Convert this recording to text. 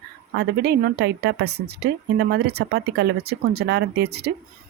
அதை விட இன்னும் டைட்டாக பிசைஞ்சிட்டு இந்த மாதிரி சப்பாத்தி கல்லை வச்சு கொஞ்ச நேரம் தேய்ச்சிட்டு.